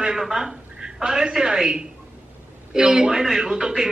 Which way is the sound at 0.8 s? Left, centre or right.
Right.